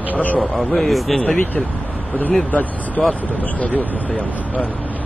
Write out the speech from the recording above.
Хорошо, а вы Объяснение. Представитель, вы должны дать ситуацию, это что делать на стоянке, правильно?